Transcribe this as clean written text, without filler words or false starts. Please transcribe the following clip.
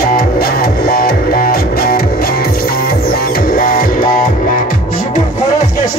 Ji bo Ferhat Geçti.